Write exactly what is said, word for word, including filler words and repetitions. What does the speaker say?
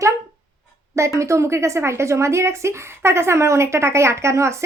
That আমি তো অমুকের কাছে ফাইলটা জমা দিয়ে রাখছি, তার কাছে আমার অনেকটা টাকাই আটকানো আছে।